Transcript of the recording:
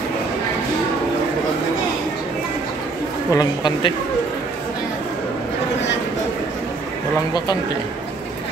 Walang bakante. Walang bakante.